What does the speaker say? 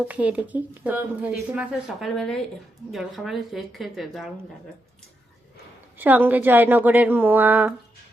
খেয়ে দেখি কিরকম হয়েছে। ক্রিসমাসের সকালবেলায় জলখাবারের কেক খেতে দারুণ লাগে। সঙ্গে জয়নগরের মোয়া।